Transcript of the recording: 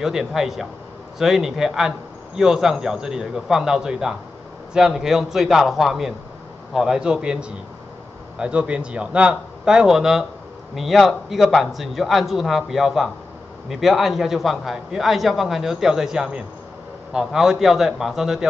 有点太小，所以你可以按右上角这里有一个放到最大，这样你可以用最大的画面，好来做编辑，来做编辑哦。那待会儿呢，你要一个板子，你就按住它不要放，你不要按一下就放开，因为按一下放开它就掉在下面，好，它会掉在，马上就掉。